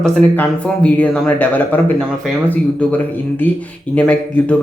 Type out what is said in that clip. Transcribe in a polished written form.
Percent confirm video നമ്മുടെ ഡെവലപ്പറും പിന്നെ നമ്മുടെ famous YouTuber Hindi India Mac YouTuber.